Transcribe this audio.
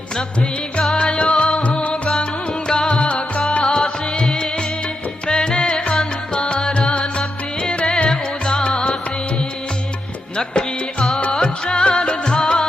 નથી ગયો હું ગંગા કાશી, તેણે અંતર નથી રે ઉદાસી. નક્કી અક્ષરધામ.